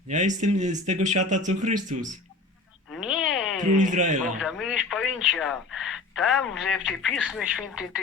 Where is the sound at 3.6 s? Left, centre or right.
Right.